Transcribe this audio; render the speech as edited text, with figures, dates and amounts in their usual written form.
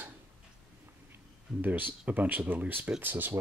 There's a bunch of the loose bits as well.